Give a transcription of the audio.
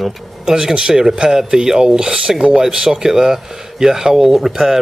And as you can see, I repaired the old single wipe socket there. Yeah, I will repair